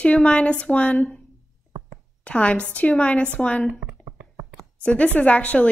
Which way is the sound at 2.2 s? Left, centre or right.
Left.